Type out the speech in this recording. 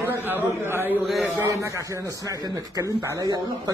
أيوه جاي هناك عشان أنا سمعت انك اتكلمت عليا.